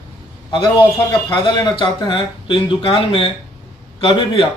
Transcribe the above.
अगर वो ऑफर का फायदा लेना चाहते हैं तो इन दुकान में कभी भी आप।